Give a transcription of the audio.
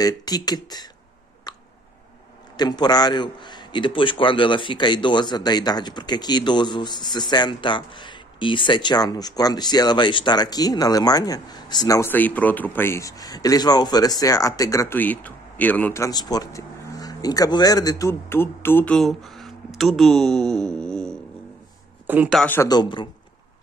Ticket temporário e depois quando ela fica idosa da idade, porque aqui idoso 67 anos, quando se ela vai estar aqui na Alemanha, se não sair para outro país, eles vão oferecer até gratuito ir no transporte. Em Cabo Verde tudo, tudo, tudo, tudo com taxa dobro.